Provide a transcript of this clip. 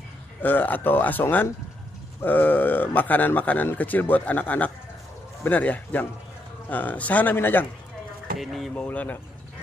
atau asongan makanan-makanan kecil buat anak-anak. Benar ya, Jang? Saha namina, Jang? Denny Maulana.